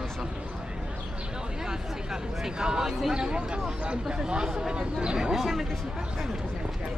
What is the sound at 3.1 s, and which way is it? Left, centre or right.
Speech, right.